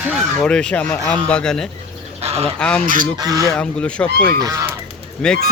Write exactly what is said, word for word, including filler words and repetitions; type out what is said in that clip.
ঝড় এসে আমার আম বাগানে আমার আমগুলো, কিউড়ে আমগুলো সব পড়ে গেছে। ম্যাক্সিমাম।